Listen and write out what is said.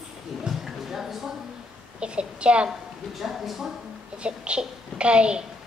Good job, this one. It's a jump. Good job, this one. It's a kick. K.